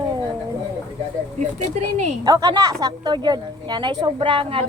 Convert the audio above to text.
53 ni. O kana sakto jud. Yan ay sobra nga.